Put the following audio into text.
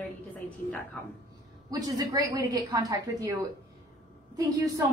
edesignteam.com. Which is a great way to get contact with you. Thank you so